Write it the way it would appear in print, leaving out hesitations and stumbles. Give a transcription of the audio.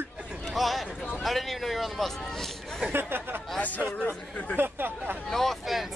Oh, hey. I didn't even know you were on the bus. That's so rude. No offense.